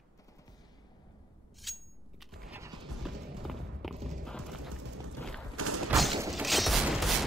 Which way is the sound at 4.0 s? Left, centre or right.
Right.